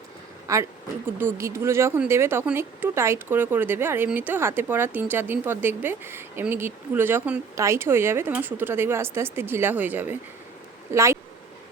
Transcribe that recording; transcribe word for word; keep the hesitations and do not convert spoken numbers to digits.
আর গিটগুলো যখন দেবে তখন একটু টাইট করে করে দেবে। আর এমনিতেও হাতে পরা তিন চার দিন পর দেখবে এমনি গিটগুলো যখন টাইট হয়ে যাবে, তোমার সুতোটা দেখবে আস্তে আস্তে ঢিলা হয়ে যাবে। লাইট।